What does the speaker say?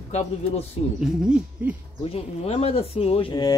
Cabo do Velocinho. Hoje não é mais assim hoje. É.